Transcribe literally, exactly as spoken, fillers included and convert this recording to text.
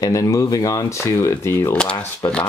And then moving on to the last but not